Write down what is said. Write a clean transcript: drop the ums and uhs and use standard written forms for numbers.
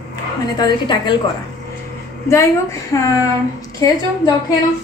মানে তাদেরকে ট্যাকেল করা। যাই হোক, খেয়েছো? যাও খেয়ে নাও।